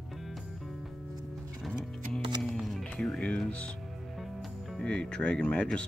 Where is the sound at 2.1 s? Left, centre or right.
Centre.